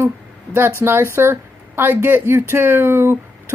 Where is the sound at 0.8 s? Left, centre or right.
Right.